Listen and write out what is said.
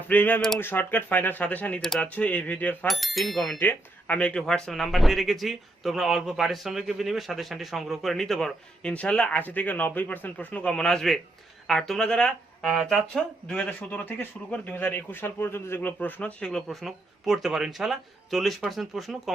Premium এবং shortcut final suggestion নিতে চাচ্ছ, এই ভিডিওর ফার্স্ট পিন কমেন্টে আমি একটি হোয়াটসঅ্যাপ নাম্বার দিয়ে রেখেছি, তোমরা অল্প পারিশ্রমিকের বিনিময়ে সাজেশনটি সংগ্রহ করে নিতে পারো। ইনশাল্লাহ 80 থেকে 90% প্রশ্ন কমন আসবে। আর তোমরা যারা চাচ্ছ 2017 থেকে শুরু করে 2021 সাল পর্যন্ত যেগুলো প্রশ্ন আছে সেগুলো প্রশ্ন পড়তে পারো, ইনশাল্লাহ 40% প্রশ্ন।